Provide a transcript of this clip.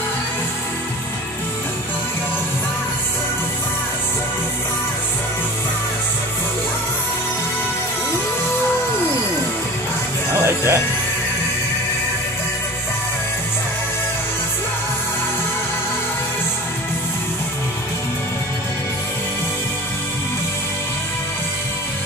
Ooh, I like that.